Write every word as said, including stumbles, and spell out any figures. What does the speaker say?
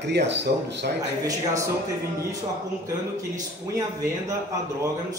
Criação do site? A investigação teve início apontando que ele expunha à venda a droga no